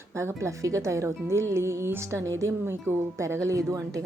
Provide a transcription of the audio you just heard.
బాగా ప్లఫీగా తయారవుతుంది. ఈస్ట్ అనేది మీకు పెరగలేదు అంటే.